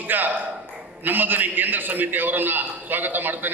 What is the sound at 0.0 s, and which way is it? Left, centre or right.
A man's voice, right.